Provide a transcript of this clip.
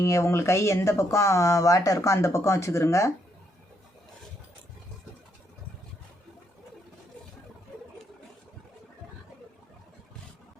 நீங்கள் உங்களுக்கு கை எந்த பக்கம் வாட்டை இருக்கோ அந்த பக்கம் வச்சுக்கிறோங்க.